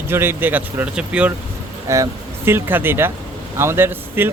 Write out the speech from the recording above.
জরি দিয়ে কাজ করে। এটা হচ্ছে পিওর সিল্ক খাদি। এটা আমাদের সিল্ক।